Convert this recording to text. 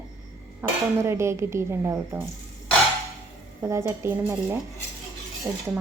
അപ്പോൾ ഒന്ന് റെഡിയാക്കി കിട്ടിയിട്ടുണ്ടാവും കേട്ടോ. അപ്പോൾ അതാ ചട്ടീന്ന് മെല്ലെ എടുത്ത്.